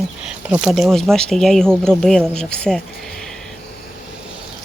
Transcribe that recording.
Пропаде. Ось, бачите, я його обробила вже все.